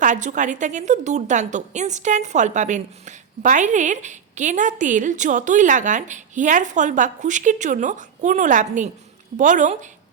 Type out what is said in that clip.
কার্যকারিতা কিন্তু দুর্দান্ত, ইনস্ট্যান্ট ফল পাবেন। বাইরের কেনা তেল যতই লাগান, হেয়ার ফল বা খুশকির জন্য কোনো লাভ নেই, বরং।